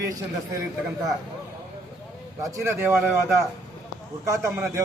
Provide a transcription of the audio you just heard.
ರಸ್ತೆಯಲ್ಲಿರ್ತಕ್ಕಂಥ ಪ್ರಾಚೀನ ದೇವಾಲಯವಾದ ಉರ್ಕಾತಮ್ಮನ.